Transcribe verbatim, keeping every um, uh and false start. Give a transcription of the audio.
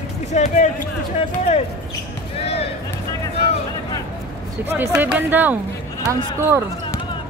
sixty-seven, sixty-seven. sixty-seven daw ang score.